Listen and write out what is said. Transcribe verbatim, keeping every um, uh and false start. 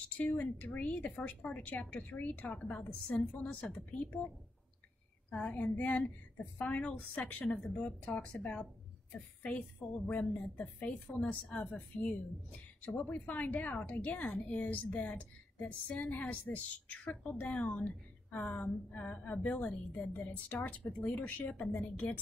Two and three, the first part of chapter three, talk about the sinfulness of the people. Uh, and then the final section of the book talks about the faithful remnant, the faithfulness of a few. So what we find out, again, is that, that sin has this trickle-down um, uh, ability, that, that it starts with leadership and then it gets